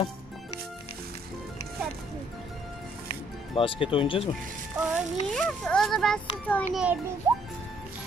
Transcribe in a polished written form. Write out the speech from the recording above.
Basket oynayacağız mı? Oynuyoruz. O da basket oynayabilir.